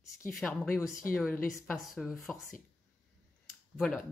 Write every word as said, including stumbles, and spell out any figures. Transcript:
Ce qui fermerait aussi euh, l'espace euh, forcé. Voilà.